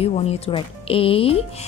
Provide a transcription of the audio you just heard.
We want you to write A.